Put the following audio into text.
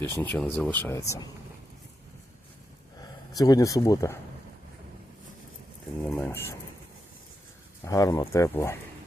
Більш нічого не залишається. Сьогодні субота, тим не менш. Гарно, тепло.